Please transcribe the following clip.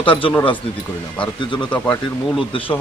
তার জন্য রাজনীতি করি না। ভারতীয় জনতা পার্টির মূল উদ্দেশ্য।